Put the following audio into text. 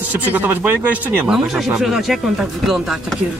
Się przygotować, bo jego jeszcze nie ma. tak No muszę się naprawdę. przygotować, jak on tak wygląda, taki.